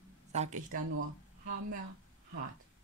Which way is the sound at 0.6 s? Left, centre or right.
Right.